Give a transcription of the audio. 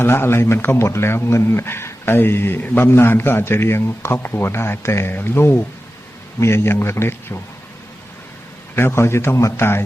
ระอะไรมันก็หมดแล้วเงินไอ้บำนาญก็อาจจะเลี้ยงครอบครัวได้แต่ลูก เมียยังเล็กๆอยู่ แล้วเขาจะต้องมาตาย